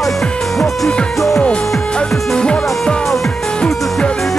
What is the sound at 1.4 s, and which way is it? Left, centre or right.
Music, centre.